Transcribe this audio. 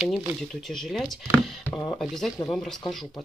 Не будет утяжелять. Обязательно вам расскажу.